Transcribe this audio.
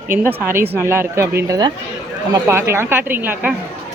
எந்த சாரீஸ் நல்லா இருக்குது அப்படின்றத நம்ம பார்க்கலாம். காட்டுறீங்களாக்கா?